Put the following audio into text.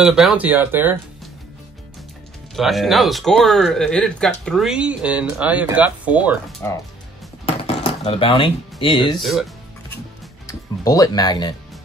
Another bounty out there. So actually now the score, it has got 3 and I have got 4. Oh. Another bounty is Let's do it. Bullet Magnet.